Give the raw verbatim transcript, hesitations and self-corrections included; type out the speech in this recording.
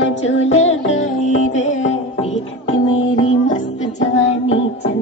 जो लगाई रे, देख के मेरी मस्त जवानी।